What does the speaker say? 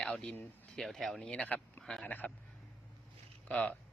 เอาดินแถวแถวนี้นะครับมานะครับ ก็